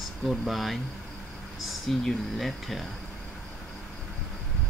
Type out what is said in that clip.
Goodbye. See you later.